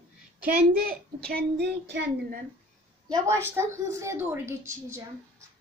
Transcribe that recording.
Kendi kendime yavaştan hızlıya doğru geçeceğim.